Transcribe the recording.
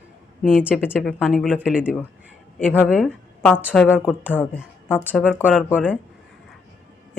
নিয়ে চেপে চেপে পানিগুলো ফেলে দিব। এভাবে 5-6 বার করতে হবে। 5-6 বার করার পরে।